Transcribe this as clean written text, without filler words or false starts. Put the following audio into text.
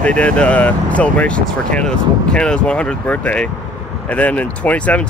They did celebrations for Canada's 100th birthday, and then in 2017.